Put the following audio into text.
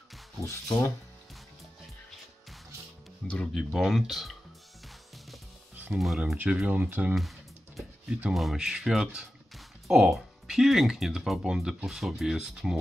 Pusto. Drugi bond z numerem 9. I tu mamy świat. O! Pięknie, dwa bondy po sobie jest.